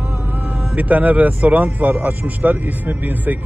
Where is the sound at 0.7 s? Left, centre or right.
Right.